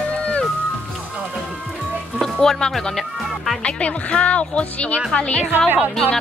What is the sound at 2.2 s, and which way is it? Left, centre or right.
Music, centre.